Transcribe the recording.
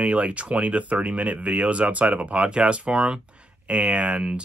Any like 20 to 30 minute videos outside of a podcast for him. And